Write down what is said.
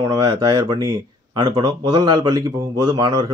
உணவை தயார் பண்ணி அனுப்பணும். முதல் நாள் பள்ளிக்கு போகும்போது மாணவர்கள்.